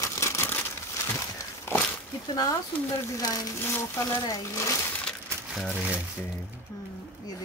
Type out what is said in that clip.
कितना सुंदर डिजाइन वो कलर है ये। सारे ऐसे हैं। ये।